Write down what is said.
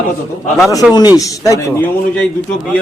1219, তাই তো? নিয়ম অনুযায়ী দুটো বিয়ে।